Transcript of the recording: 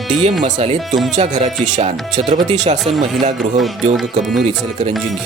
DM मसाले, तुमच्या घराची शान. छत्रपती शासन महिला गृह उद्योग, कबनूर, इचलकरंजी.